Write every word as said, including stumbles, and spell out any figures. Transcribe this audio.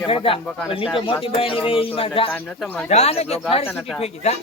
મકાન બકાન નીચે મોટી બહેણી રહી એમાં જા. ટાઈમ નતો મળતો, જા ને કે ખારી બ્લોગ આવતા નતા. છૂટી ઠોકી જા.